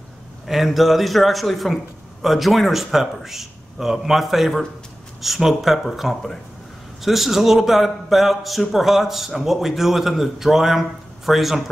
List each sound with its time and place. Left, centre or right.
0.5 s a man's voice: centre